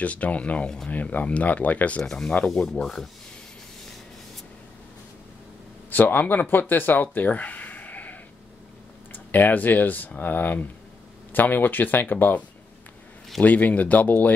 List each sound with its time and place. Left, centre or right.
0.0 s speech: left
2.0 s speech: centre
5.9 s speech: left
6.7 s a sound: left
9.1 s speech: left